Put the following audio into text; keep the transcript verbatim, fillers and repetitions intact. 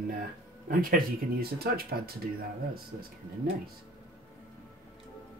Uh, I guess you can use the touchpad to do that. That's, that's kind of nice.